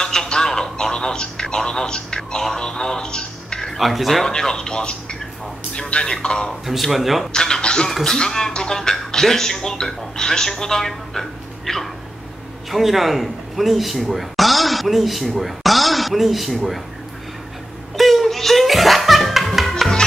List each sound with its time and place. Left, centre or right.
0.0 s telephone: centre
3.7 s speech: centre
4.3 s speech: centre
6.6 s speech: centre
7.3 s speech: centre
17.9 s music: centre